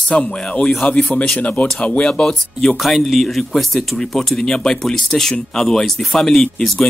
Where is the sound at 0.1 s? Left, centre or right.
Left.